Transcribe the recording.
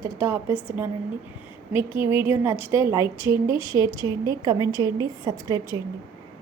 ఇంతటితో ఆపేస్తున్నానండి. మీకు ఈ వీడియో నచ్చితే లైక్ చేయండి, షేర్ చేయండి, కమెంట్ చేయండి, సబ్స్క్రైబ్ చేయండి.